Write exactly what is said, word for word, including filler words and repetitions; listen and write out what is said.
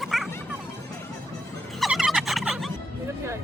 이렇게.